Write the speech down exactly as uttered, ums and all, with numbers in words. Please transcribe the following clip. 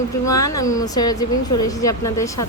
Everyone, আমি মুসারা জেবিন চলে এসেছি আপনাদের সাথে।